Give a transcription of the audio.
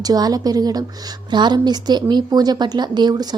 జ్వాల పెరగడం ప్రారంభిస్తే మీ పూజ పట్ల దేవుడు.